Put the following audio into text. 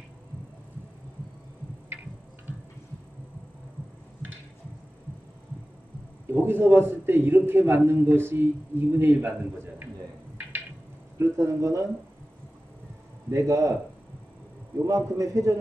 여기서 봤을 때 이렇게 맞는 것이 2분의 1 맞는 거잖아요. 예. 그렇다는 거는 내가 요만큼의 회전을